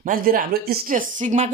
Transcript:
माथितिर हाम्रो स्ट्रेस सिग्माको।